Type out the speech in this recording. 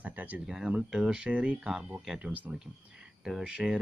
Attach ചെയ്തിരിക്കുന്നത്. നമ്മൾ tertiary carbo cations എന്ന് വിളിക്കും. ടേർഷറി.